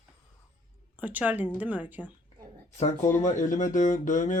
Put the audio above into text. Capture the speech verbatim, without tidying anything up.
O Charlie'nin değil mi Öykü? Evet. Sen koluma elime dö- dövme.